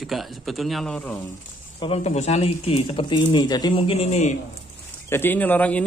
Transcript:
Juga sebetulnya lorong. Lorong tembusan iki seperti ini. Jadi mungkin ini. Jadi ini lorong ini.